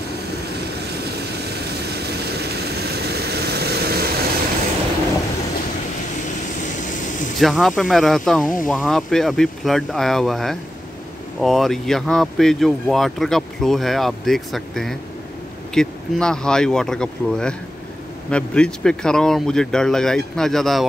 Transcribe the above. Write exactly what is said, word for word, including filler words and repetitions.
जहाँ पे मैं रहता हूँ वहाँ पे अभी फ्लड आया हुआ है और यहाँ पे जो वाटर का फ्लो है आप देख सकते हैं कितना हाई वाटर का फ्लो है। मैं ब्रिज पे खड़ा हूँ और मुझे डर लग रहा है, इतना ज़्यादा।